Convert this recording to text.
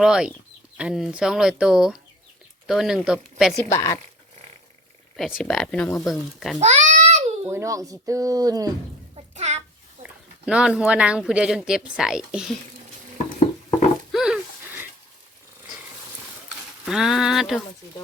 200 โต โตหนึ่งโต 80 บาท 80 บาท พี่น้องมาเบิ่งกัน โอ้ย น้องสิตื่น ครับ นอนหัวหนังผู้เดียวจนเจ็บไส้ โธ่